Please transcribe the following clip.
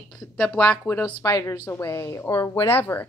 The black widow spiders away or whatever.